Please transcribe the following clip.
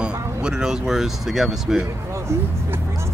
What are those words together spelled?